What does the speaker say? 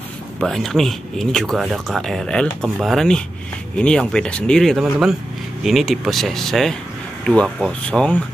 Banyak nih. Ini juga ada KRL kembaran nih. Ini yang beda sendiri ya teman-teman. Ini tipe CC 20.